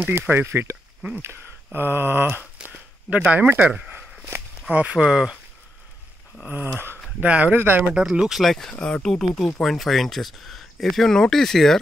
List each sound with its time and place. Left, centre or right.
0.3 s speech: right
1.2 s a sound: right
3.3 s speech: right
4.9 s speech: centre
6.4 s speech: right
7.2 s speech: right
7.9 s speech: centre
8.7 s speech: centre